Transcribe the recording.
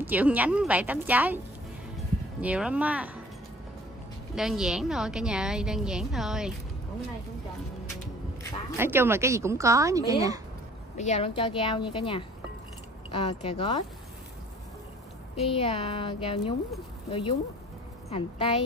Chịu nhánh 7-8 trái. Nhiều lắm á. Đơn giản thôi cả nhà ơi, đơn giản thôi. Nói chung là cái gì cũng có nha cả nhà. Bây giờ Loan cho rau nha cả nhà. Cà rốt, cái rau nhúng, rau dúng, hành tây.